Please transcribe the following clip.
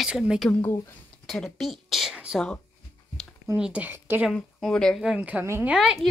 It's gonna make him go to the beach. So we need to get him over there. I'm coming at you.